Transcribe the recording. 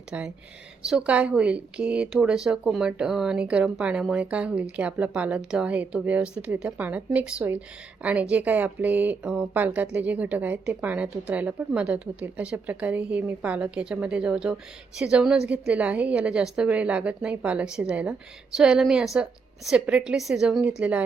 आहे. सो काय होईल की थोडंसं कोमट आणि गरम पाण्यामुळे काय होईल की आपला पालक जो आहे तो व्यवस्थितरित्या पाण्यात मिक्स होईल आणि जे काही आपले पालकातले जे घटक आहेत ते पाण्यात उतरायला पण मदत होतील. अशा प्रकारे हे मी पालक याच्यामध्ये जवळजवळ शिजवूनच घेतलेलं आहे. याला जास्त वेळ लागत नाही पालक शिजायला. सो याला मी असं सेपरेटली शिजवून घेतलेलं आहे.